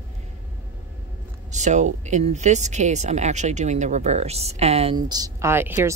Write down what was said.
So in this case, I'm actually doing the reverse. And here's